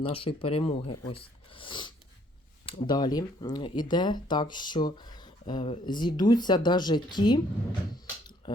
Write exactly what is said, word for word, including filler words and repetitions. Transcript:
Нашої перемоги. Ось. Далі м, іде так, що е, зійдуться навіть ті,